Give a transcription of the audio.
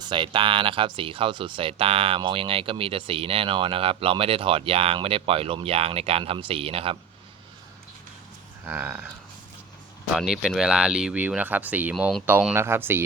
สายตานะครับ สีเข้าสุดสายตามองยังไงก็มีแต่สีแน่นอนนะครับ เราไม่ได้ถอดยางไม่ได้ปล่อยลมยางในการทำสีนะครับ ตอนนี้เป็นเวลารีวิวนะครับ4 โมงตรงนะครับ4